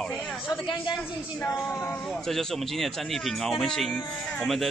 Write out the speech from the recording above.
收得干干净净的哦。这就是我们今天的战利品啊！我们请我们的。